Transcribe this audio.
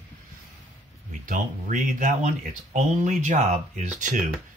We don't read that one. Its only job is to